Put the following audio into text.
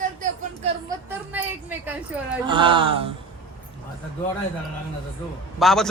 करते पण करमत तर नाही एकमेकांशिवाय. हा. आता जोडा आहे जरा लग्नाचा तो. बाबा.